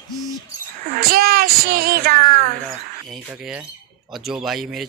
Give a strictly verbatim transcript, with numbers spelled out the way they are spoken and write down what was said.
जय श्री राम। मेरा यहीं तक है। और जो भाई मेरे।